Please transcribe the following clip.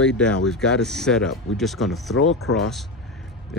Way down, we've got it set up. We're just going to throw across.